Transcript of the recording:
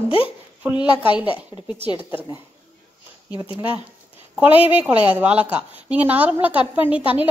வந்து ஃபுல்லாக கையில் இப்படி பிச்சு எடுத்துருங்க. இங்கே பார்த்தீங்களா, குழையவே குழையாது வாழைக்காய். நீங்கள் நார்மலாக கட் பண்ணி தண்ணியில்.